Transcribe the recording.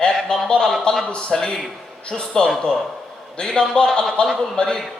এক নম্বর আল কলবুস সালিম, সুস্থ অন্তর। দুই নম্বর আল কলবুল মারিদ,